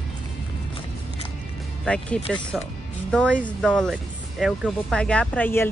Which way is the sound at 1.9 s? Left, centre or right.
Centre.